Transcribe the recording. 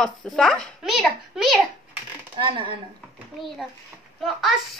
صح؟ ميرا ميرا. أنا. ميرا مقص.